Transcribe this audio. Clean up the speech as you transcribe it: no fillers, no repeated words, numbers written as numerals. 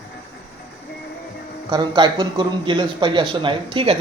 कारण काय पण करून गेलंच पाहिजे असं नाही. ठीक आहे.